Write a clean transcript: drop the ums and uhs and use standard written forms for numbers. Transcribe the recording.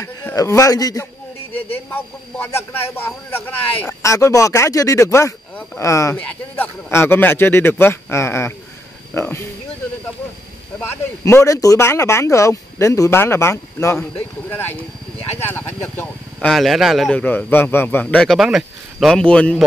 Vâng, đi để mau con bò đực này, bò không được này. À, con bò cái chưa đi được vâng. À, mẹ chưa đi được rồi. À, con mẹ chưa đi được vâng. À. Đó. Mua đến tuổi bán là bán rồi ông. Đến tuổi bán là bán. Đó. Đến tuổi này lẽ ra là phải được rồi. À, lẽ ra là được rồi. Vâng vâng vâng. Đây các bác này. Đó, mua bò.